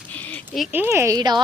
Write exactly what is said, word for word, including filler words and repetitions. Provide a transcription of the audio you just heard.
ఏ ఈడ.